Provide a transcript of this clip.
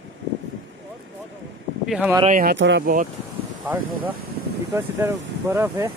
ये हमारा यहाँ थोड़ा बहुत हार्ड होगा because इधर बर्फ है।